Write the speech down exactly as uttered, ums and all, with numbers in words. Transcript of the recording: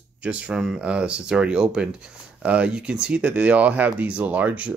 Just from uh, since it's already opened, uh, you can see that they all have these large.